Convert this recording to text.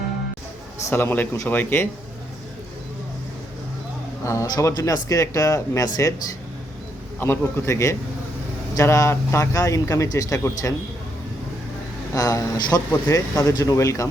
আসসালামু আলাইকুম সবাইকে। সবার জন্য আজকে একটা মেসেজ আমার পক্ষ থেকে। যারা টাকা ইনকামের চেষ্টা করছেন সৎ পথে, তাদের জন্য welcome.